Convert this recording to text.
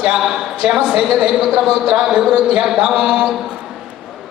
క్షేమస్థైర్యధైర్యపుత్రపౌత్రాభివృద్ధ్యర్థం.